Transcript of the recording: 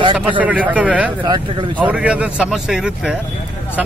ಸಮಸ್ಯೆಗಳಿರ್ತವೆ, ಅವರಿಗೆ ಅದರ ಸಮಸ್ಯೆ ಇರುತ್ತೆ.